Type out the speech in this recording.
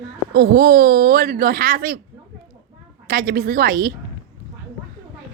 โอ้โห150ใครจะไปซื้อไหว